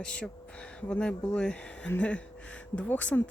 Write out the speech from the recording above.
Щоб вони були не 2 см.